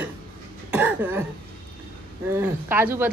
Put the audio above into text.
काजू बादाम।